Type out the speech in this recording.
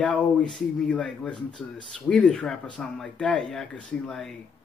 Y'all always see me like listen to Swedish rap or something like that. Y'all can see like